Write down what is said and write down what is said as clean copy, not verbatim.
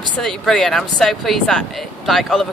Absolutely brilliant. I'm so pleased that like Oliver